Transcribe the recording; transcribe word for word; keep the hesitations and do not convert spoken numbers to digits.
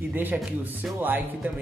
E deixa aqui o seu like também.